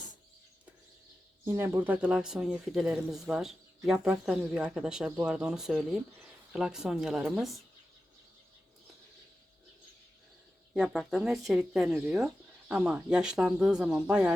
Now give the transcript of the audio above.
Yine burada glaksonya fidelerimiz var. Yapraktan ürüyor arkadaşlar. Bu arada onu söyleyeyim. Glaksonyalarımız yapraktan ve çelikten ürüyor. Ama yaşlandığı zaman bayağı